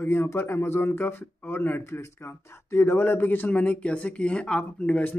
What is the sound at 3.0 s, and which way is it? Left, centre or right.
Speech, left.